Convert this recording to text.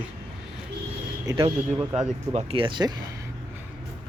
এটাও যদিও বা কাজ একটু বাকি আছে।